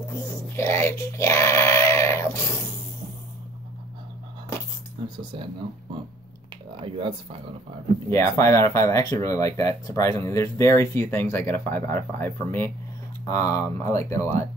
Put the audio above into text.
I'm so sad now. Well, that's 5 out of 5 for me. Yeah, 5 out of 5. I actually really like that. Surprisingly, there's very few things I get a 5 out of 5 from me. I like that a lot.